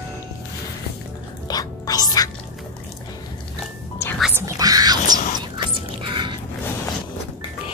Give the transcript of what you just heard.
려우, 맛있어? 잘 먹었습니다. 잘 먹었습니다.